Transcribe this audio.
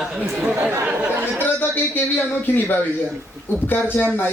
મિત્રતા કંઈક એવી અનોખી નિભાવી છે. ઉપકાર છે એમ.